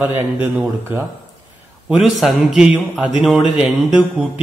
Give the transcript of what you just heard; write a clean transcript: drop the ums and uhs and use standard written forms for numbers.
2 എന്ന് കൊടുക്കുക. ഒരു സംഖ്യയും അതിനോട് 2 കൂട്ടി.